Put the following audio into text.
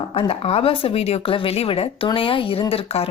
அந்த ஆபாச வீடியோக்களை வெளிவிட துணையா இருந்திருக்காரு.